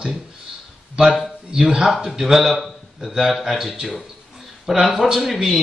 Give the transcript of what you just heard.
But you have to develop that attitude. But unfortunately, we